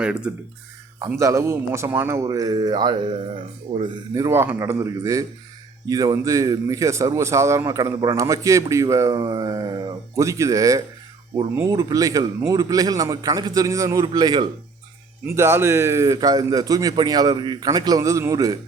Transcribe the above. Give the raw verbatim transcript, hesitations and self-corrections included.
எடுத்துட்டு அந்த அளவு மோசமான ஒரு ஒரு நிர்வாகம் நடந்திருக்குது. இதை வந்து மிக சர்வசாதாரணமாக கடந்து போகிறோம். நமக்கே இப்படி கொதிக்குது. ஒரு நூறு பிள்ளைகள், நூறு பிள்ளைகள் நமக்கு கணக்கு தெரிஞ்சுதான் நூறு பிள்ளைகள். இந்த ஆள் க இந்த தூய்மை பணியாளருக்கு கணக்கில் வந்தது நூறு.